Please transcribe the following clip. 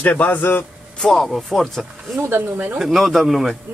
De bază, foamă, forță. Nu dăm nume, nu? Nu dăm nume.